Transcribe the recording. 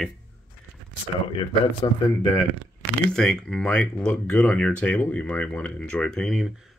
So if that's something that you think might look good on your table, you might want to enjoy painting,